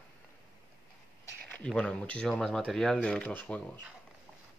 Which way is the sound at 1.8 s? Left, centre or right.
Centre.